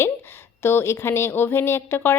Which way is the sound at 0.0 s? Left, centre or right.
Left.